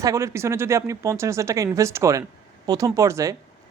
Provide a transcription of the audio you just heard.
ছাগলের পিছনে যদি আপনি 50,000 টাকা ইনভেস্ট করেন প্রথম পর্যায়ে,